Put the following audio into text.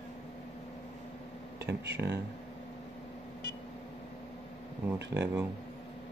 Temperature, water level.